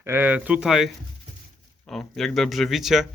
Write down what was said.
Tutaj, o, jak dobrze widzicie,